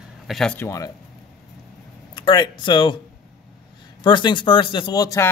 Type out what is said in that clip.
I test you on it. All right, so first things first, this will attach.